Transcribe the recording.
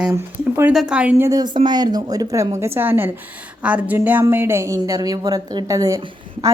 ഇപ്പോഴത്തെ കഴിഞ്ഞ ദിവസമായിരുന്നു ഒരു പ്രമുഖ ചാനൽ അർജുന്റെ അമ്മയുടെ ഇന്റർവ്യൂ പുറത്തുവിട്ടത്.